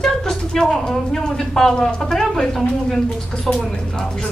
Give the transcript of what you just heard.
Просто в ньому відпала потреба, і тому він був скасований на вже.